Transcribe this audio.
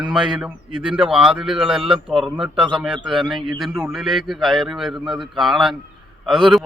നന്മയിലും ഇതിന്റെ വാതിലുകളെല്ലാം തുറന്നിട്ട സമയത്ത് തന്നെ ഇതിന്റെ ഉള്ളിലേക്ക് കയറി വരുന്നത് കാണാൻ അതൊരു.